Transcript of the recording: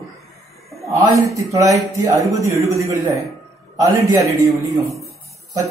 1960-70களில் all India ரேடியோவிலையும்.